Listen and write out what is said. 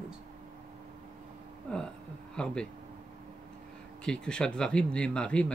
הרבה. כי כשהדברים נאמרים.